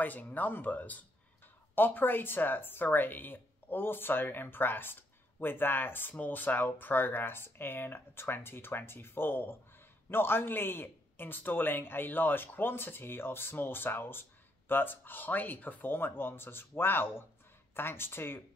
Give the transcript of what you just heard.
Numbers. Operator 3 also impressed with their small cell progress in 2024, not only installing a large quantity of small cells, but highly performant ones as well, thanks to